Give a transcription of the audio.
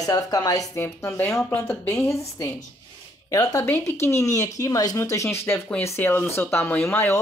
Se ela ficar mais tempo também, é uma planta bem resistente. Ela tá bem pequenininha aqui, mas muita gente deve conhecer ela no seu tamanho maior.